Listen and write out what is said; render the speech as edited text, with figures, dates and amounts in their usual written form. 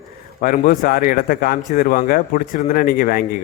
வரும்போது சார் இடத்த காமிச்சு தருவாங்க. பிடிச்சிருந்துன்னா நீங்கள் வாங்கி.